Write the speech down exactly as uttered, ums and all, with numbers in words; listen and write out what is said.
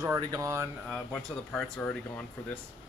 Already gone. Uh, a bunch of the parts are already gone for this.